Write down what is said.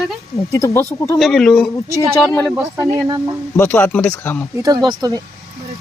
तिथं बसू कुठं? ए बिलू. उच्ची याच्यावर मला बसता नाही येणार ना. बस, तू आतमध्येच खा मग. इथंच बसतो मी.